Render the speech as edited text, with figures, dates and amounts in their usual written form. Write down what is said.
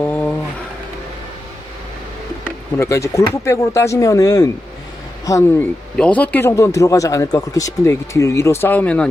뭐랄까 이제 골프백으로 따지면은 한 6개 정도는 들어가지 않을까 그렇게 싶은데, 이게 뒤로 위로 쌓으면 한